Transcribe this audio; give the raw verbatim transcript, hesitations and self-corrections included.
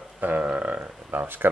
eh, la